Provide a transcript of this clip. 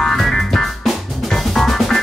(no speech)